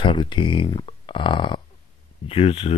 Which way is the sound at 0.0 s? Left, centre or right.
Centre.